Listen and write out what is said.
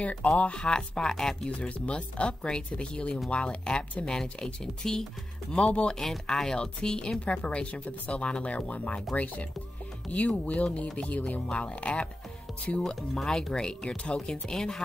All Hotspot app users must upgrade to the Helium Wallet app to manage HNT, mobile, and ILT in preparation for the Solana Layer 1 migration. You will need the Helium Wallet app to migrate your tokens and